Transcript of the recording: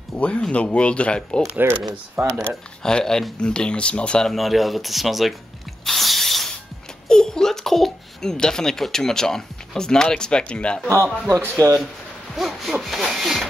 Where in the world did I... Oh, there it is. Found it. I didn't even smell that. I have no idea what this smells like. Oh, that's cold. Definitely put too much on. I was not expecting that. Oh, looks good.